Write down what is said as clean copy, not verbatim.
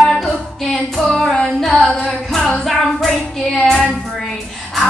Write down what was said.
Looking for another, 'cause I'm breaking free.